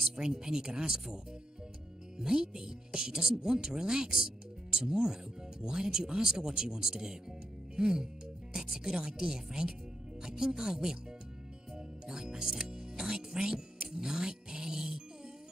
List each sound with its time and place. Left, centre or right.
0.1 s speech: right
2.1 s speech: right
7.7 s music: right
8.5 s speech: centre
11.7 s music: right